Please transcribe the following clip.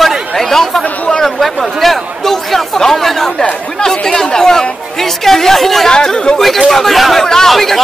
Hey, don't fucking pull out a weapon. Yeah, don't fucking Don't do that. We're not You think you pull out? He's scared. Yeah, we got camera. We got.